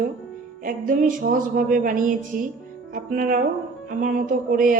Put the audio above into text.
একদমই সহজভাবে বানিয়েছি, আপনারাও আমার মতো করে।